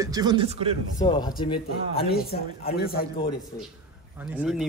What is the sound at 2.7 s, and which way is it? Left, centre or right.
Speech, left.